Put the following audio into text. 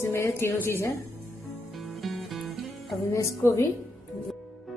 मेरे तीनों चीज़ है। अभी मैं इसको भी।